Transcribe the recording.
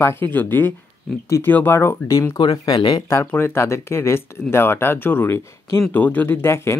পাখি যদি তৃতীয়বারও ডিম করে ফেলে তারপরে তাদেরকে রেস্ট দেওয়াটা জরুরি। কিন্তু যদি দেখেন।